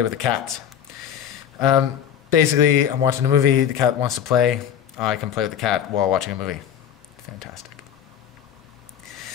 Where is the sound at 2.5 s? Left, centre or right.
Centre.